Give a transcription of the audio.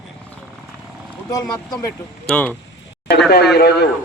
ఫోటోలు మొత్తం పెట్టు. ఈరోజు.